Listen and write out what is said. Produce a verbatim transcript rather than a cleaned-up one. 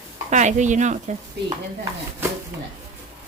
ป้ายคืออยู่นอกใช่ ปีกมันทางเนี่ยลึกนี่แหละ.